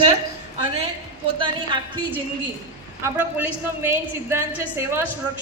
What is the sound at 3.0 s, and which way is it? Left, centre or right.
A woman's voice, centre.